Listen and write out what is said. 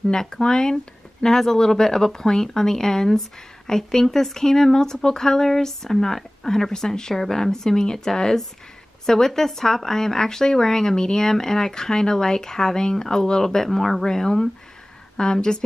neckline, and it has a little bit of a point on the ends. I think this came in multiple colors. I'm not 100% sure, but I'm assuming it does. So with this top, I am actually wearing a medium, and I kind of like having a little bit more room, just